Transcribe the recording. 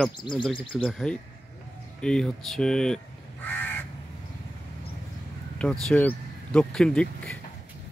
আপনাদেরকে একটু দেখাই। এই হচ্ছে, এটা হচ্ছে দক্ষিণ দিক।